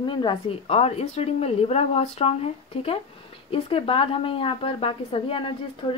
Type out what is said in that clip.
Mean राशि, और इस रीडिंग में लिब्रा बहुत स्ट्रांग है, ठीक है। इसके बाद हमें यहाँ पर बाकी सभी एनर्जीज थोड़ी